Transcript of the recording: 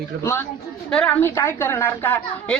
मग तर आम्ही काय करणार का? हे?